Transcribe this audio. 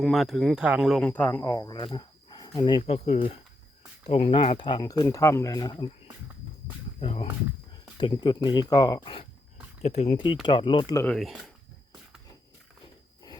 มาถึงทางลงทางออกแล้วนะ อันนี้ก็คือ ตรงหน้าทางขึ้นถ้ำแล้วนะครับ เดี๋ยว ถึงจุดนี้ก็ จะถึงที่จอดรถเลย